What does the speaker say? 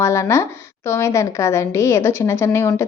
తోమేదాన్ని కాదండి. ఏదో చిన్న చిన్నవి ఉంటే.